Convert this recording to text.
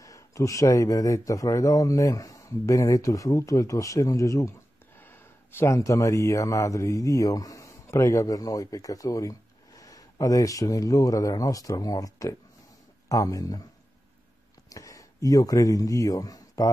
Tu sei benedetta fra le donne, benedetto il frutto del tuo seno, Gesù. Santa Maria, Madre di Dio, prega per noi peccatori, adesso e nell'ora della nostra morte. Amen. Io credo in Dio,